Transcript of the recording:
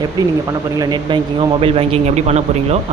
எப்படி நீங்கள் பண்ண போகிறீங்களோ, நெட் பேங்கிங்கோ மொபைல் பேங்கிங் எப்படி பண்ண போகிறீங்களோ.